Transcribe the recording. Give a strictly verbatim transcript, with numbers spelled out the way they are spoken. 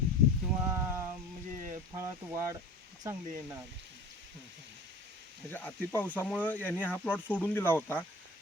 किंवा म्हणजे फळात वाढ चांगली मिळाली. म्हणजे अति पावसामुळे यांनी हा प्लॉट सोडून दिला होता.